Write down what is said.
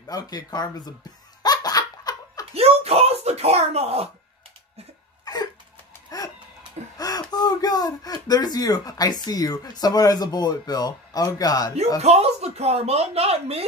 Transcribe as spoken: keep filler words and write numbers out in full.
Okay, karma's a... You caused the karma! Oh god, there's you. I see you. Someone has a bullet bill. Oh god. You uh, caused the karma, not me!